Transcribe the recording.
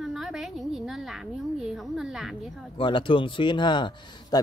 Nói bé những gì nên làm, những gì không nên làm vậy thôi. Gọi là thường xuyên ha. Tại.